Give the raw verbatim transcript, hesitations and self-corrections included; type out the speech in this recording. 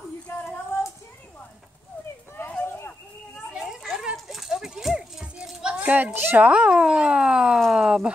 You got a Hello Kitty one. What about over here? Do you see any more? Good job.